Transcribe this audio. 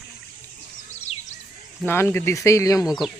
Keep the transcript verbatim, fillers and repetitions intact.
நான்கு திசையிலையும் முகம்.